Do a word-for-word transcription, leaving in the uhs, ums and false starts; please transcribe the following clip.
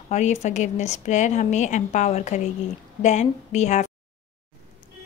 और ये forgiveness prayer हमें एम्पावर करेगी। Then we have.